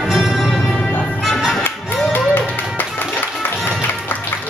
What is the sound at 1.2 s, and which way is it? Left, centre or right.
Music, centre.